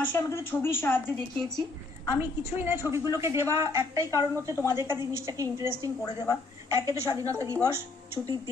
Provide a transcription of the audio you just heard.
আমি কিন্তু ছবির সাহায্যে দেখিয়েছি। আমি কিছুই না, ছবিগুলোকে দেওয়া একটাই কারণ হচ্ছে তোমাদের কাছে জিনিসটাকে ইন্টারেস্টিং করে দেওয়া। একে তো স্বাধীনতা দিবস, ছুটির দিন।